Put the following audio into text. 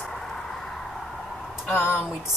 We